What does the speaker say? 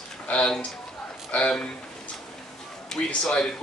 And we decided.